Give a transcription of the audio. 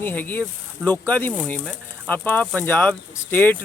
نہیں ہیگی، ایہہ لوکاں دی مہم ہے۔ آپاں پنجاب سٹیٹ۔